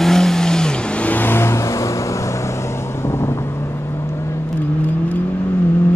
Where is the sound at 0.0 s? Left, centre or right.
Centre; by 1.9 s left.